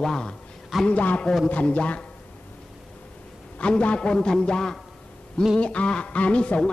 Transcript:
ว่าอัญญาโกณทัญญะ อัญญาโกณทัญญะ มีอานิสงส์